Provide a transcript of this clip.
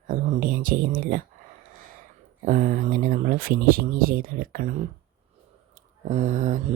അതുകൊണ്ട് ഞാൻ ചെയ്യുന്നില്ല. അങ്ങനെ നമ്മൾ ഫിനിഷിങ് ചെയ്തെടുക്കണം.